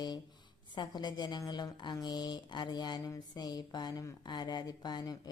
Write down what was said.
സകല ജനങ്ങളും അങ്ങയെ അറിയാനും സ്നേഹിപ്പാനും ആരാധിപ്പാനും.